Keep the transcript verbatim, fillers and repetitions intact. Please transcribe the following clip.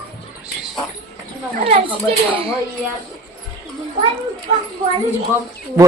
ખબર પડે હોય યાર.